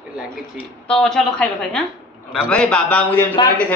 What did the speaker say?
ଲାଗିଛି। ତ ଚାଲ ଖାଇବା ପାଇଁ। ହଁ। ବାବା, ବାବା ଆମକୁ ଯେମିତି।